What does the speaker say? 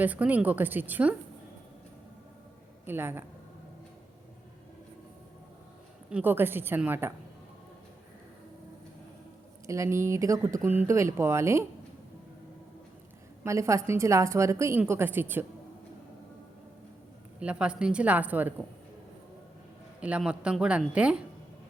వేసుకుని ఇంకొక స్టిచ్ ఇలాగా ఇంకొక స్టిచ్ అనమాట. ఇలా నీట్గా కుట్టుకుంటూ వెళ్ళిపోవాలి. మళ్ళీ ఫస్ట్ నుంచి లాస్ట్ వరకు ఇంకొక స్టిచ్, ఇలా ఫస్ట్ నుంచి లాస్ట్ వరకు ఇలా మొత్తం కూడా అంతే.